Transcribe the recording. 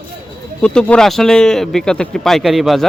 কুতুবপুর আসলে বিখ্যাত একটি পাইকারি বাজার।